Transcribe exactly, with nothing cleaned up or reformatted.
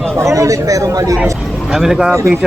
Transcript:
Makulit pero malinis. Kami nagka-picture.